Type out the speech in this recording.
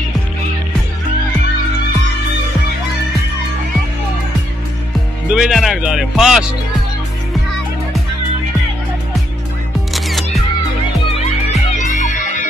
दुवैजनाको झऱ्यो फर्स्ट।